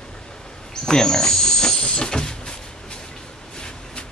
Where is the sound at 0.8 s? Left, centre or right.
Centre.